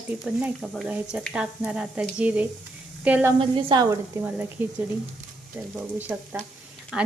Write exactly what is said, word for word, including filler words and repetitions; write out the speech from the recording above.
पण नाही का बघा, ह्याच्यात टाकणार आता जिरे. तेलामधलीच आवडते मला खिचडी, तर बघू शकता. आणि.